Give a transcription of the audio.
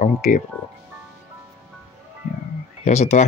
ongkir. Ya, setelah.